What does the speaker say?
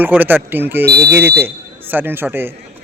করে তার টিমকে এগিয়ে দিতে সাডেন শটে।